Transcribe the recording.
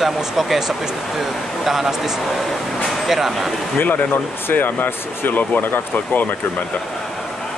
Kokeissa pystytty tähän asti keräämään. Millainen on CMS silloin vuonna 2030?